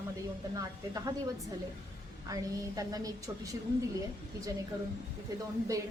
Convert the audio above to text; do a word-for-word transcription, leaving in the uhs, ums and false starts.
मध्ये येऊन त्यांना आठ ते दहा दिवस झाले आणि त्यांना मी एक छोटीशी रूम दिली आहे की जेणेकरून तिथे दोन बेड.